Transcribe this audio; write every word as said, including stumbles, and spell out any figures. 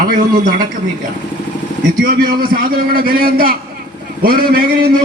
അവയൊന്നും നടക്കുന്നില്ല. നിത്യോപയോഗ സാധനങ്ങളുടെ വില എന്താ? ഓരോ മേഖലയും.